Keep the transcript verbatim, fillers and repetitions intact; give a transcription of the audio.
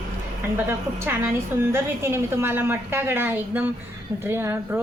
आणि बघा, खूप छान आणि सुंदर रीतीने मी तुम्हाला मटका गळा एकदम ड्र ड्रो.